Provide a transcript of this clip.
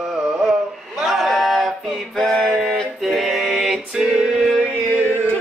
Happy birthday to you.